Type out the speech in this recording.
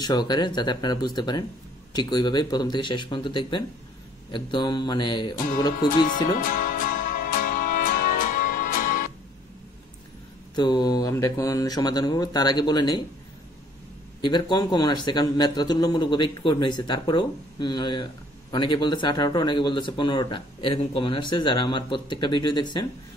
সহকারে, যাতে আপনারা বুঝতে পারেন। ঠিক ওইভাবেই প্রথম থেকে শেষ পর্যন্ত দেখবেন। একদম মানে অঙ্কগুলো খুবই ছিল। তো আমরা এখন সমাধান করবো। তার আগে বলে নেই, এবার কম কমন আসছে, কারণ ম্যাথটা তুলনামূলকভাবে একটু কঠিন হয়েছে। তারপরেও অনেকে বলতেছে 18টা, অনেকে বলতেছে 15টা, এরকম কমন আসছে। যারা আমার প্রত্যেকটা ভিডিও দেখছেন।